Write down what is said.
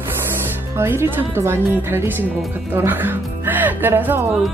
1일차부터 많이 달리신 것 같더라고요. 그래서.